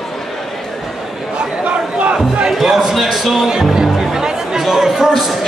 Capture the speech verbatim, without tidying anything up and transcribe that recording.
Well, this next song is our first.